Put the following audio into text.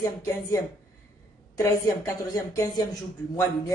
15e, 13e, 14e, 15e jour du mois lunaire.